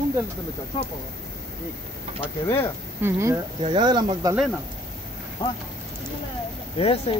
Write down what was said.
De la Chalchuapa, para que vea, de allá de la Magdalena. Ah, ese.